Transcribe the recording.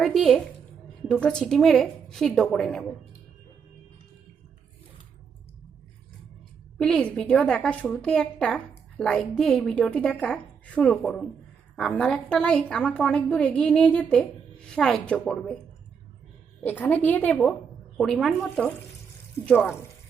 দিয়ে দুটো সিটি মেরে সিদ্ধ করে নেব। প্লিজ ভিডিও দেখার শুরুতেই একটা লাইক দিয়ে এই ভিডিওটি দেখা শুরু করুন। আপনার একটা লাইক আমাকে অনেক দূর এগিয়ে নিয়ে যেতে সাহায্য করবে। এখানে দিয়ে দেব পরিমাণ মতো জল।